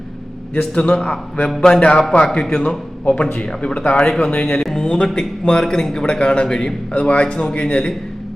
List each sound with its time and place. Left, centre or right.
0.7 s a man's voice: left
6.9 s a man's voice: left